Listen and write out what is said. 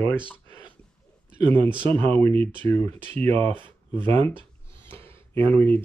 Joist. And then somehow we need to tee off vent, and we need